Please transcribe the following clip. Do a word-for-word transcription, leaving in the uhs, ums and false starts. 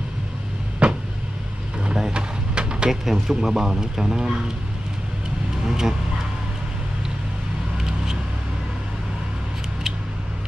Rồi đây chét thêm một chút mỡ bò nữa cho nó, nó ha.